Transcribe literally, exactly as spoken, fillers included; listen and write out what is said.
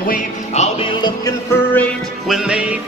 Weave. I'll be looking for eight when they.